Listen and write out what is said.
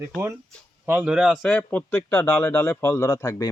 দেখুন ফল ধরে আছে, প্রত্যেকটা ডালে ডালে ফল ধরা থাকবে।